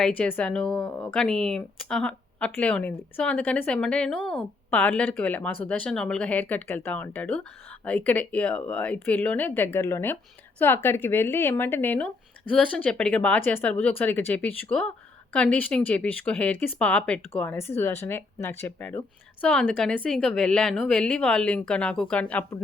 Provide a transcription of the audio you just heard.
Try చేశాను. కానీ అహా! అట్లే ఉండింది. సో, అందుకనేసి ఏమంటే నేను పార్లర్కి వెళ్ళా. మా సుదర్శన్ నార్మల్గా హెయిర్ కట్కెళ్తా ఉంటాడు. ఇక్కడే వైట్ఫీల్డ్లోనే దగ్గరలోనే. సో, అక్కడికి వెళ్ళి ఏమంటే నేను సుదర్శన్ చెప్పాడు, "ఇక్కడ బాగా చేస్తారు బుజ్జి, ఒకసారి ఇక్కడ చేపించుకో. కండిషనింగ్ చేపించుకో హెయిర్కి, స్పా పెట్టుకో" అనేసి సుదర్శనే నాకు చెప్పాడు. సో, అందుకనేసి ఇంకా వెళ్ళాను. వెళ్ళి వాళ్ళు ఇంకా నాకు అప్పుడు.